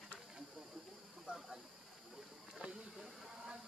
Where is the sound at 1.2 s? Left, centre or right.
Centre.